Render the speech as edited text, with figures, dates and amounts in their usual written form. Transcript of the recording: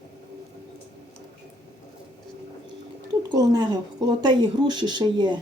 Тут коло теї груші ще є.